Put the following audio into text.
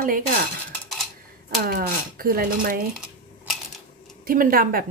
เล็กอ่ะ คืออะไรรู้ไหม ที่มันดำแบบ